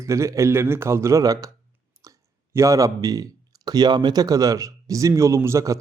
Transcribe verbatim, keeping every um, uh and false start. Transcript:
Ellerini kaldırarak "Ya Rabbi, kıyamete kadar bizim yolumuza katıl.